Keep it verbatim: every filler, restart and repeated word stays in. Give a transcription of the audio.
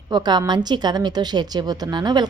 ఒక మంచి కథ మీతో షేర్ చేయబోతున్నాను.